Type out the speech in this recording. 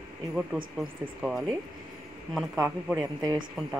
ఇవి కూడా 2 స్పూన్స్ తీసుకోవాలి. మనం కాఫీ పొడి ఎంత వేసుకుంటాం.